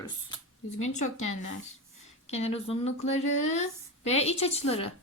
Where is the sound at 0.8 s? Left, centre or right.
Left.